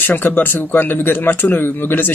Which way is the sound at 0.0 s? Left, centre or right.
Left.